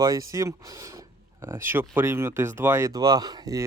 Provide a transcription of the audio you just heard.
2,7, щоб порівняти з 2,2 і